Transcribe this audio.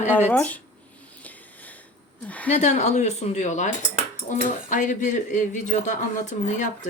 Evet. Var. Neden alıyorsun diyorlar. Onu ayrı bir videoda anlatımını yaptık.